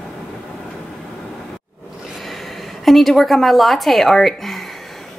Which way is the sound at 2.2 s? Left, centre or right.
Centre.